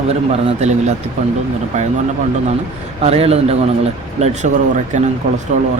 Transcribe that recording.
അവരും പറഞ്ഞ തെലുങ്കിൽ അത്തിപ്പണ്ടു എന്ന് പറഞ്ഞാൽ പഴമെന്ന് പറഞ്ഞാൽ പണ്ടെന്നാണ്. അറിയാലോ ഇതിന്റെ ഗുണങ്ങൾ. ബ്ലഡ് ഷുഗർ കുറയ്ക്കാനും കൊളസ്ട്രോൾ.